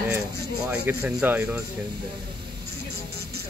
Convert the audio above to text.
와, 이게 된다 이러면서 되는데.